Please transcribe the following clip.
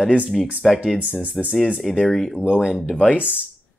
That is to be expected since this is a very low-end device.